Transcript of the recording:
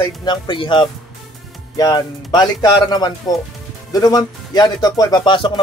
Side ng prehab. Yan, baliktaran naman po. Doon naman, yan, ito po, ipapasok na.